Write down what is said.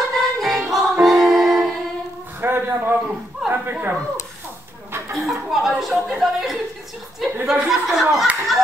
Année grand-mère. Très bien, bravo. Impeccable. On va pouvoir aller chanter dans les rues du Et bien justement.